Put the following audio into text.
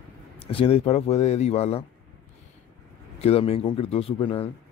El siguiente disparo fue de Dybala, que también concretó su penal.